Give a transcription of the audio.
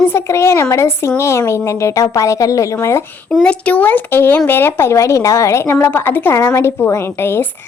സക്രിയ നമ്മുടെ സിംഗ് ചെയ്യാൻ വരുന്നുണ്ട് കേട്ടോ പാലക്കാട് ലുലുമാളിൽ. ഇന്ന് 12 AM വരെ പരിപാടി ഉണ്ടാവും അവിടെ. നമ്മളപ്പോൾ അത് കാണാൻ വേണ്ടി പോവാണ് കേട്ടോ. യെസ്.